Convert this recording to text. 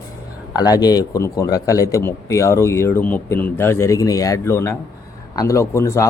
అలాగే కొన్ని కొన్ని రకాలైతే 36, 7, 38 దాకా జరిగిన యాడ్లోన. అందులో కొన్ని.